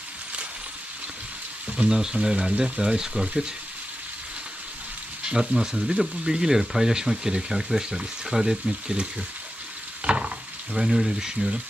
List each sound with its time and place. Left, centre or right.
1.9 s speech: centre
5.3 s speech: centre
10.0 s a sound: right
10.8 s speech: centre